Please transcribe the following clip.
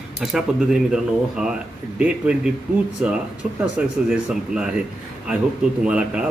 अशा पद्धतीने मित्रांनो, हा डे 22चा छोटासा एक्सरसाइज संपला आहे. I hope तो तुम्हाला कळाला.